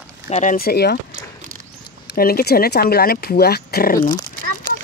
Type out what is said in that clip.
Leren sik ya. Dan iki jane camilane buah ger no.